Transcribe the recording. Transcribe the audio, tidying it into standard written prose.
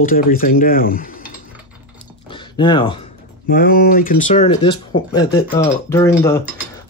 Everything down. Now, my only concern at this point, during the